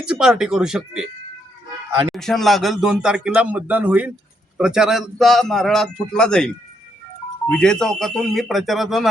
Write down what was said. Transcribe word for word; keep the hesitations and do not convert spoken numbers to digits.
Party करू शकते आणि इलेक्शन लागल, दोन तारखेला मतदान होईल, प्रचाराचा नारळात फुटला जाईल. विजय चौकातून मी प्रचाराचा.